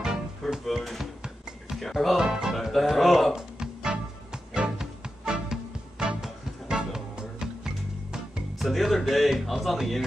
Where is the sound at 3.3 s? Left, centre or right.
Centre.